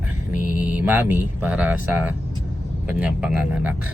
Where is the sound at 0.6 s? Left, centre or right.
Centre.